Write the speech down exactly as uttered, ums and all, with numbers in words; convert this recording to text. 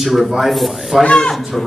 Revival fire into.